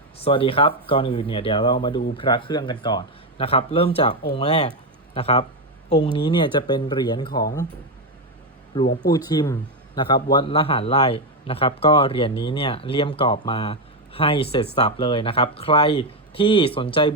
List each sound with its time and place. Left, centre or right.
0.3 s a man's voice: left
9.0 s a man's voice: centre